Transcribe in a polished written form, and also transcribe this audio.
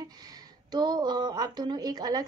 तो आप दोनों एक अलग।